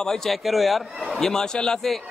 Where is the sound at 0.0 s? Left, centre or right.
Centre.